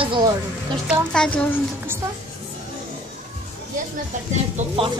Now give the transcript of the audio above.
Заложено току-що. Това е заложено току-що. Ние сме партньори по.